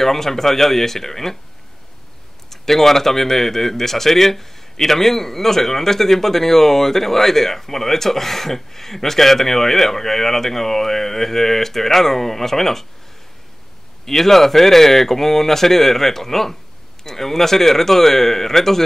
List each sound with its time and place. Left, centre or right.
0.0 s speech: centre
2.5 s speech: centre
14.0 s speech: centre